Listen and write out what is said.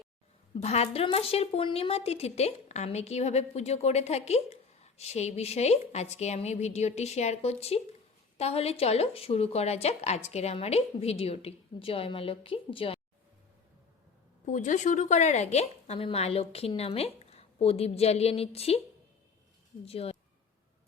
ভাদ্র মাসের পূর্ণিমা তিথিতে আমি কিভাবে পুজো করে থাকি সেই বিষয়ে আজকে আমি ভিডিওটি শেয়ার করছি। তাহলে চলো শুরু করা যাক আজকের আমার এই ভিডিওটি। জয় মা লক্ষ্মী, জয়। পুজো শুরু করার আগে আমি মা লক্ষ্মীর নামে প্রদীপ জ্বালিয়ে নিচ্ছি। জয়।